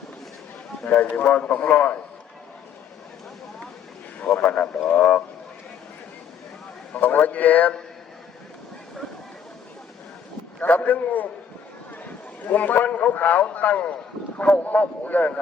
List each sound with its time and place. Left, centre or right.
0.9 s a man's voice: left
4.2 s a man's voice: left
6.9 s a man's voice: left
10.6 s a man's voice: left